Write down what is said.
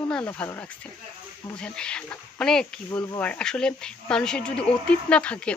না আল্লাহ ভালো রাখছে, বুঝেন? মানে কি বলবো আর, আসলে মানুষের যদি অতীত না থাকে।